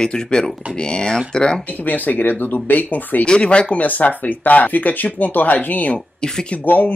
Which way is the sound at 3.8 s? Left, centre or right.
Left.